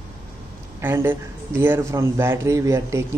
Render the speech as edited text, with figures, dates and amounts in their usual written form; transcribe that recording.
And here from battery we are taking.